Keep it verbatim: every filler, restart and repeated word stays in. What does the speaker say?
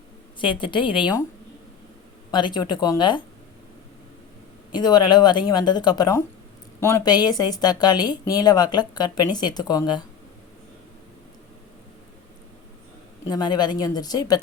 சேர்த்துட்டு இதையும் வதக்கி விட்டுக்கோங்க. இது ஓரளவு வதங்கி வந்ததுக்கப்புறம் மூணு பெரிய சைஸ் தக்காளி நீல வாக்கில் கட் பண்ணி சேர்த்துக்கோங்க. இந்த மாதிரி வதங்கி வந்துருச்சு. இப்போ.